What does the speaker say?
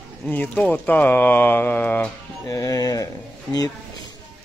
你多大？你。